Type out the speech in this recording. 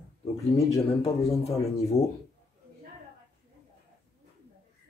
Donc limite, j'ai même pas besoin de faire le niveau.